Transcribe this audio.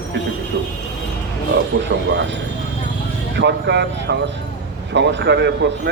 কিছু কিছু প্রসঙ্গ আসে। সরকার সংস্কারের প্রশ্নে।